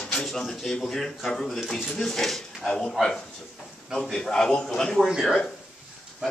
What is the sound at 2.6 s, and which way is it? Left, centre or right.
Speech, centre.